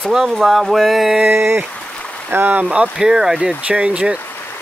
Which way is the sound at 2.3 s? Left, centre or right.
Right.